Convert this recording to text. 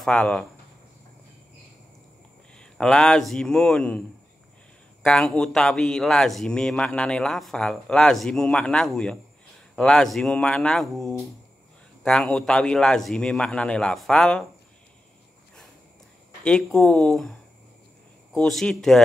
Lafal lazimun kang utawi lazime maknane lafal, lazimu maknahu ya, lazimu maknahu kang utawi lazime maknane lafal iku kusida.